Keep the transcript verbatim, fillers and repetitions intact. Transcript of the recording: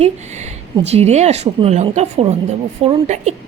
জিরে আর শুকনো লঙ্কা ফোড়ন দেবো। ফোড়নটা একটু।